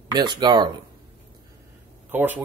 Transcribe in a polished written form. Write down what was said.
Minced garlic. Of course, we're